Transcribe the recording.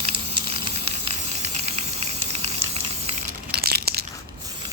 (no speech)